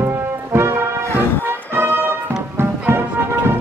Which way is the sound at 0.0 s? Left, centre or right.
Right.